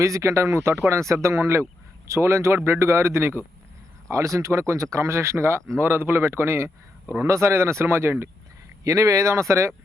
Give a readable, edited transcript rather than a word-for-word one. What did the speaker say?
Music ఏంటంటే నువ్వు తట్టుకోవడానికి సిద్ధంగా ఉండలేవు. చోలోంచి కూడా బ్లడ్ గారుద్ది నీకు. ఆలోచించుకొని కొంచెం క్రమశిక్షణగా నోరు అదుపులో పెట్టుకొని రెండోసారి ఏదైనా సినిమా చేయండి. ఎనివే ఏదైనా సరే.